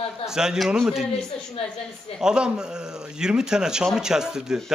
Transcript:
Zengin onu mu dinliyor? Adam 20 tane çamı kestirdi.